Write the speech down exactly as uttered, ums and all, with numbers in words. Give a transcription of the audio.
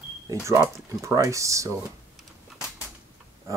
They dropped in price, so.